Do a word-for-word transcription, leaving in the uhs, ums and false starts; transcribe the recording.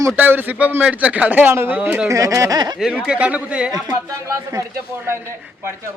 മുട്ടായി ഒരു സിപ്പപ്പ് മേടിച്ച കടയാണിത്. പത്താം ക്ലാസ് പഠിച്ചപ്പോൾ ഉള്ള എന്റെ പഠിച്ച.